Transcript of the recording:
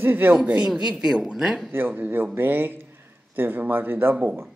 Viveu bem. Enfim, viveu, né? Viveu bem, teve uma vida boa.